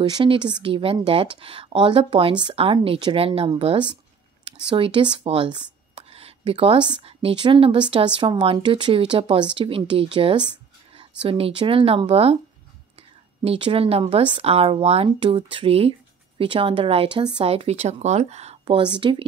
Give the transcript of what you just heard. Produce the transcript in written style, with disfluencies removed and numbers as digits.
Question, it is given that all the points are natural numbers, so it is false, because natural number starts from 1 to 3, which are positive integers. So natural numbers are 1, 2, 3, which are on the right hand side, which are called positive.